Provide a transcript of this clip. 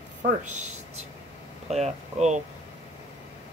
First playoff goal.